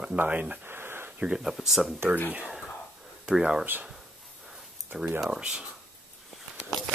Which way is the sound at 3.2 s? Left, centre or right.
Centre.